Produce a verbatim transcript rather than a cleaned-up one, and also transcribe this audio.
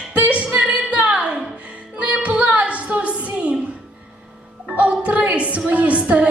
Ти ж не riдай, не плач зовсім. Отри свої старе.